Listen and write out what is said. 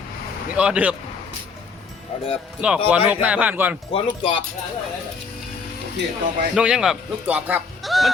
นี่ออเดิร์ฟ เอาเด้อ นอกกว่านกหน้าผ่านก่อน ขวานกจอบ โอเคต่อไป นกยังครับ นกจอบครับ มัน